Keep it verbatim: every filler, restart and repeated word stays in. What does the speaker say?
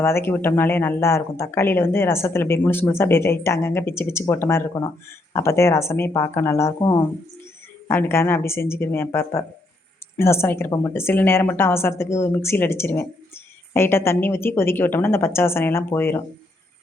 வதக்கி விட்டோம்னாலே நல்லாயிருக்கும். தக்காளியில் வந்து ரசத்தில் அப்படியே முழுசு முழுசாக அப்படியே லைட்டாக அங்கங்கே பிச்சு பிச்சு போட்ட மாதிரி இருக்கணும். அப்போத்தே ரசமே பார்க்க நல்லாயிருக்கும். அதுக்காக நான் அப்படி செஞ்சுக்கிருவேன் அப்பப்போ. ரசம் வைக்கிறப்ப மட்டும். சில நேரம் மட்டும் அவசரத்துக்கு மிக்சியில் அடிச்சிருவேன். லைட்டாக தண்ணி ஊற்றி கொதிக்க விட்டோம்னா அந்த பச்சை வாசனையெல்லாம் போயிடும்.